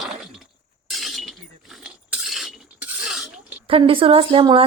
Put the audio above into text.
थंडी सुरू असल्यामुळं.